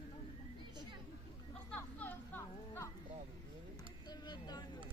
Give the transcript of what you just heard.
Правий, лівий.